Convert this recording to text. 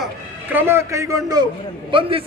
ಕ್ರಮ ಕೈಗೊಂಡು ಬಂಧಿಸಿ.